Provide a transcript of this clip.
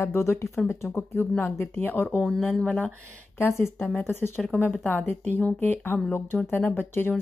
आप दो दो टिफ़िन बच्चों को क्यों बना देती हैं और ऑनलाइन वाला क्या सिस्टम है? तो सिस्टर को मैं बता देती हूँ कि हम लोग जो है ना, बच्चे जो।